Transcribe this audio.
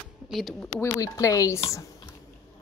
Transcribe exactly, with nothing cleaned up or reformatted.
It, we will place.